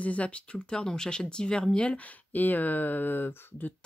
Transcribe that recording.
Des apiculteurs, donc j'achète divers miels et de